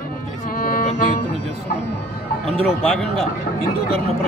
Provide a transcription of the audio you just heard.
చేసి కూడా పెద్ద ఎత్తున చేస్తున్నాం. అందులో భాగంగా హిందూ ధర్మ.